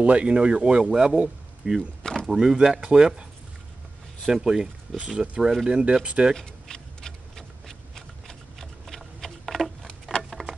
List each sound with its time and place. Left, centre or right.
0.0 s speech: right
2.0 s a sound: centre
2.3 s speech: centre
4.4 s speech: centre
5.4 s speech: centre
5.7 s speech: right
6.3 s shuffling cards: centre
10.1 s a sound: centre